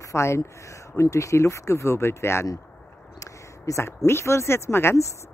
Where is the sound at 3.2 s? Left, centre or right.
Left.